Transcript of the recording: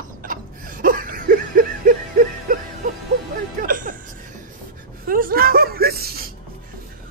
Oh my gosh. Who's laughing?